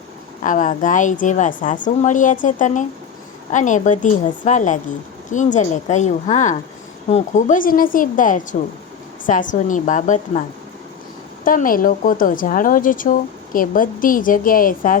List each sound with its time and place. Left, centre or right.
0.4 s speech: left
11.4 s speech: left